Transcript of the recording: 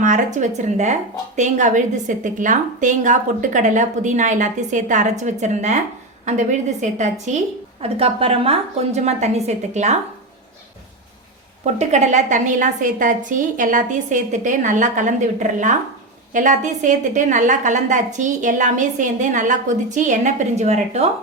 அரைச்சி வச்சுருந்த தேங்காய் விழுது சேர்த்துக்கலாம். தேங்காய், பொட்டுக்கடலை, புதினா எல்லாத்தையும் சேர்த்து அரைச்சி வச்சுருந்தேன். அந்த விழுது சேர்த்தாச்சு. அதுக்கப்புறமா கொஞ்சமாக தண்ணி சேர்த்துக்கலாம். பொட்டுக்கடலை தண்ணியெலாம் சேர்த்தாச்சு. எல்லாத்தையும் சேர்த்துட்டு நல்லா கலந்து விட்டுறலாம். எல்லாத்தையும் சேர்த்துட்டு நல்லா கலந்தாச்சு. எல்லாமே சேர்ந்து நல்லா கொதித்து எண்ணெய் பிரிஞ்சு வரட்டும்.